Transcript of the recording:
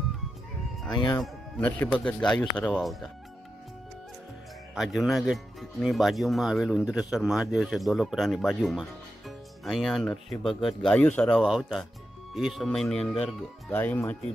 અહીંયા નરસિંહ ભગત ગાયું સરવા આવતા. આ જુનાગઢની બાજુમાં આવેલું ઇન્દ્રેશ્વર મહાદેવ છે, દોલપરાની બાજુમાં. અહીંયા નરસિંહ ભગત ગાયું સરાવવા આવતા. એ સમયની અંદર ગાયમાંથી